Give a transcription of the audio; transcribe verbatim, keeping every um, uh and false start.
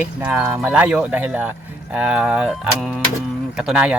Na malayo dahil ah, ah, ang katunayan.